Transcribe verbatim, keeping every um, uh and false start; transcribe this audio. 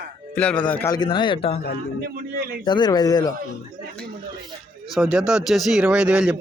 పిల్లలు పెద్ద కాలు కిందనా ఎట్టా? జత ఇరవై ఐదు వేలు. సో జత వచ్చేసి ఇరవై ఐదు వేలు.